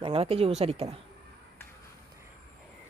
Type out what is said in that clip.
ഞങ്ങളൊക്കെ ജ്യൂസ് അടിക്കണം.